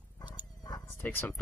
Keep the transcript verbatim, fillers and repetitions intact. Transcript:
Let's take some